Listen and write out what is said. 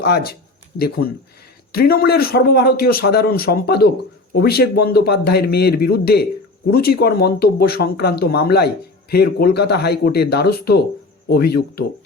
আজ দেখুন, তৃণমূলের সর্বভারতীয় সাধারণ সম্পাদক অভিষেক বন্দ্যোপাধ্যায়ের মেয়ের বিরুদ্ধে কুরুচিকর মন্তব্য সংক্রান্ত মামলায় ফের কলকাতা হাইকোর্টের দ্বারস্থ অভিযুক্ত।